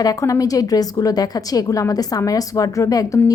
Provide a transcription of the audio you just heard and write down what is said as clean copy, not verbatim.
আর এখন আমি যে ড্রেসগুলো দেখাচ্ছি এগুলো আমাদের সামারাস ওয়ার্ড্রোবে একদম।